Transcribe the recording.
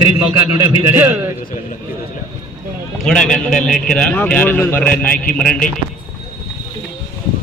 मौका नोडे हुई दाड़ेया। थोड़ा गान नोडे लेट केदा 11 नंबर रे नाइकी मरंडी।